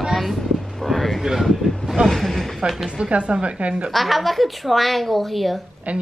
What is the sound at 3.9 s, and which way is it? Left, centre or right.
A woman's voice, centre.